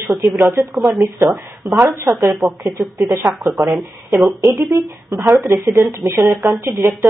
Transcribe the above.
সচিব রজত কুমার মিশ্র ভারত সরকারের পক্ষে চুক্তিতে স্বাক্ষর করেন এবং এডিবির ভারত রেসিডেন্ট মিশনের কান্ট্রি ডিরেক্টর।